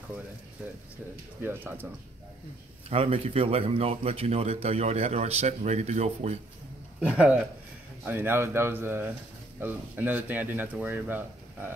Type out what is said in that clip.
Cool to be able to talk to him. How did it make you feel? Let you know that you already had it already set and ready to go for you. I mean, that was another thing I didn't have to worry about.